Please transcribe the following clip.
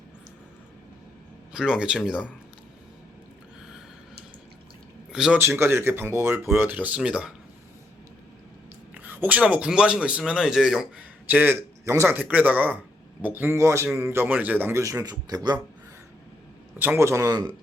훌륭한 개체입니다. 그래서 지금까지 이렇게 방법을 보여드렸습니다. 혹시나 뭐 궁금하신 거 있으면은 이제 제 영상 댓글에다가 뭐 궁금하신 점을 이제 남겨주시면 되고요. 참고로 저는